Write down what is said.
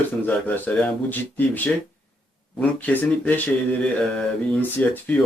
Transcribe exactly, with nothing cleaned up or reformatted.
Arkadaşlar. Yani bu ciddi bir şey. Bunun kesinlikle şeyleri e, bir inisiyatifi yok.